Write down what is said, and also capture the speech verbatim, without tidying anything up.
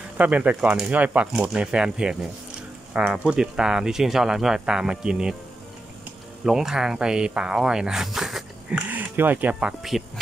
ถ้าเป็นแต่ก่อนเนี่ยพี่อ้อยปักหมุดในแฟนเพจเนี่ย ผู้ติดตามที่ชื่นชอบร้านพี่อ้อยตามมากินนิด หลงทางไปป่าอ้อยนะ พี่อ้อยแกปักผิด